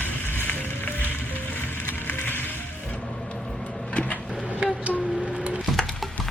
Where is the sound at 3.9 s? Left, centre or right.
Left.